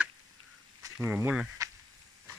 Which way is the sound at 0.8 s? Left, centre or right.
Centre.